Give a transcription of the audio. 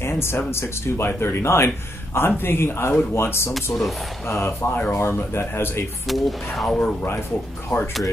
And 7.62 by 39, I'm thinking I would want some sort of firearm that has a full power rifle cartridge.